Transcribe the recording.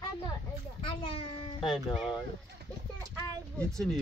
انار. انار. یه.